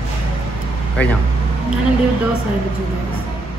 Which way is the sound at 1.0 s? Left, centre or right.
Centre.